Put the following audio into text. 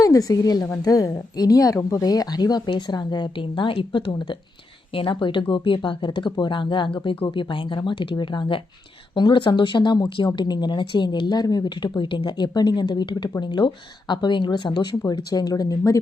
இந்த சீரியலில் வந்து இனியா ரொம்பவே அறிவாக பேசுகிறாங்க அப்படின்னு தான் இப்போ தோணுது. ஏன்னா போயிட்டு கோபியை பார்க்குறதுக்கு போகிறாங்க. அங்கே போய் கோபியை பயங்கரமாக திட்டி விடுறாங்க. உங்களோட சந்தோஷம் தான் முக்கியம் அப்படின்னு நீங்கள் நினச்சி எங்கள் எல்லாருமே விட்டுட்டு போயிட்டீங்க. எப்போ நீங்கள் அந்த வீட்டை விட்டு போனீங்களோ அப்போவே எங்களோட சந்தோஷம் போயிடுச்சு, எங்களோட நிம்மதி.